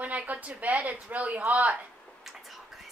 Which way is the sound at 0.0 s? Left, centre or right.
Right.